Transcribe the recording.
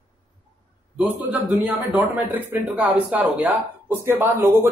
दोस्तों, जब दुनिया में dot matrix printer का आविष्कार हो गया, उसके बाद लोगों को